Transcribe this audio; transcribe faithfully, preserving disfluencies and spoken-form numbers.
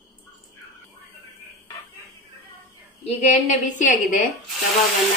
ಈಗ ಎಣ್ಣೆ ಬಿಸಿಯಾಗಿದೆ, ಕಬಾಬನ್ನು.